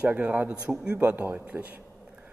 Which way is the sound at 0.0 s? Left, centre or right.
Right.